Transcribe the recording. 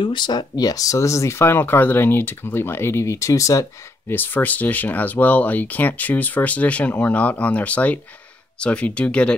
set? Yes, so this is the final card that I need to complete my ADV2 set. It is first edition as well. You can't choose first edition or not on their site, so if you do get it,